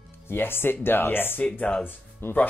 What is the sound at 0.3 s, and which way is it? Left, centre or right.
Speech, left.